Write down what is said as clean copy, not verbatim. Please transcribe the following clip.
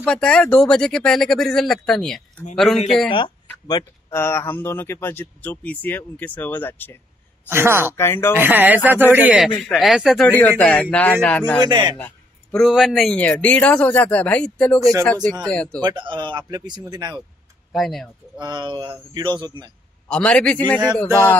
पता है, 2 बजे के पहले कभी रिजल्ट लगता नहीं है, पर उनके बट हम दोनों के पास जो पीसी है, उनके सर्वर्स अच्छे हैं। काइंड ऑफ ऐसा थोड़ी है, ऐसा थोड़ी होता है। ना ना ना ना, प्रूवन नहीं है। डीडॉस हो जाता है भाई, इतने लोग एक साथ देखते हैं तो। बट आपल्या पीसी मध्ये नाही होत। काय नहीं होत? डीडॉस होत नाही। हमारे पीसी में।